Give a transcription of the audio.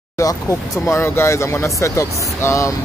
I cook tomorrow, guys. I'm gonna set up.